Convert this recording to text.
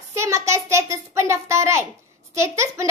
Semakan status pendaftaran. Status